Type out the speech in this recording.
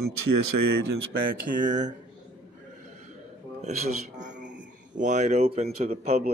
TSA agents back here. This is wide open to the public.